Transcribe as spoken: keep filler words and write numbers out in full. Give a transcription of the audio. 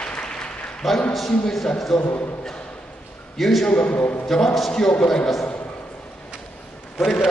毎日新聞社寄贈の優勝額の除幕式を行います。これから。